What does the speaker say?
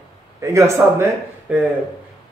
É engraçado, né?